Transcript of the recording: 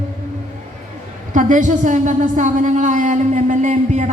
തദ്ദേശ സ്വയംഭരണ സ്ഥാപനങ്ങളായാലും MLA, MP.